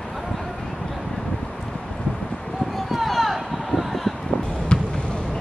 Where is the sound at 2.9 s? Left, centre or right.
Centre.